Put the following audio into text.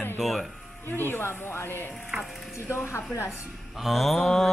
很多哎。ゆりはもうあれ、自動歯ブラシ。哦。